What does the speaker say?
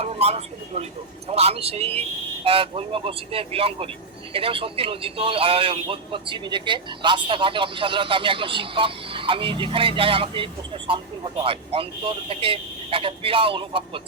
মানুষ কিন্তু জড়িত এবং আমি সেই ধর্মীয় গোষ্ঠীতে বিলং করি। এটা আমি সত্যি লজ্জিত বোধ করছি নিজেকে। রাস্তাঘাটে, অফিস আদালতে, আমি একজন শিক্ষক, আমি যেখানে যাই আমাকে এই প্রশ্নের সম্মুখীন হতে হয়। অন্তর থেকে একটা পীড়া অনুভব করছি।